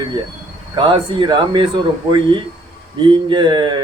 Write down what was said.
காசி ராமேஸ்வரம் போய் நீங்கள்.